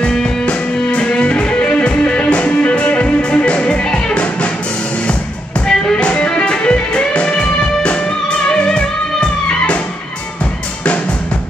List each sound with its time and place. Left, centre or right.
0.0 s music: centre
5.7 s music: centre